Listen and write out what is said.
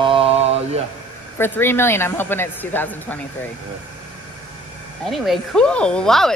Yeah. For $3 million, I'm hoping it's 2023. Yeah. Anyway, cool. Wow,